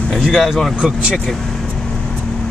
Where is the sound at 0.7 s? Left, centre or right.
Right.